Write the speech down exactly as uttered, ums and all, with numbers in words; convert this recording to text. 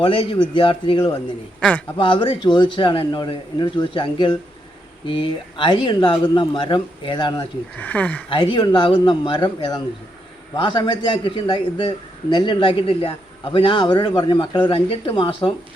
College വിദ്യാർത്ഥിനികൾ വന്നിനി. അപ്പോൾ അവർ ചോദിച്ചതാണ് എന്നോട് എന്നോട് ചോദിച്ച, അങ്കിൾ, ഈ അരി ഉണ്ടാകുന്ന മരം ഏതാണെന്നാണ് ചോദിച്ചത്. അരി ഉണ്ടാകുന്ന മരം ഏതാണെന്ന് ചോദിച്ചു. അപ്പോൾ ആ സമയത്ത് ഞാൻ കൃഷി ഉണ്ടാക്കി, ഇത് നെല്ലുണ്ടാക്കിയിട്ടില്ല. അപ്പോൾ ഞാൻ അവരോട് പറഞ്ഞു, മക്കളെ, ഒരു അഞ്ചെട്ട് മാസം.